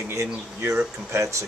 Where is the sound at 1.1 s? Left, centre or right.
Right.